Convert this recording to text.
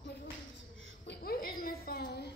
Wait, where is my phone?